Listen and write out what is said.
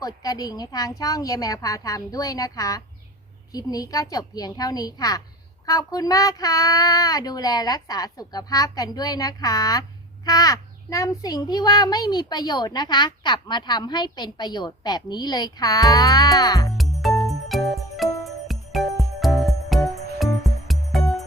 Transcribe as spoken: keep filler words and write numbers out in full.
กดกระดิ่งให้ทางช่องเยแมวพาทำด้วยนะคะ คลิปนี้ก็จบเพียงเท่านี้ค่ะ ขอบคุณมากค่ะ ดูแลรักษาสุขภาพกันด้วยนะคะ ค่ะนำสิ่งที่ว่าไม่มีประโยชน์นะคะ กลับมาทำให้เป็นประโยชน์แบบนี้เลยค่ะ